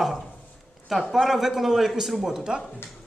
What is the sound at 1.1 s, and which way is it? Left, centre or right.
A man's voice, centre.